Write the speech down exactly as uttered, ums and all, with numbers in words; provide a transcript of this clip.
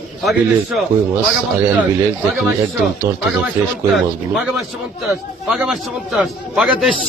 বিলের কই মাছ, আড়িয়াল বিলের। দেখুন, একদম তরতাজা ফ্রেশ কই মাছগুলো। পাকা পাঁচশো পঞ্চাশ, পাকা পাঁচশো পঞ্চাশ, পাকা।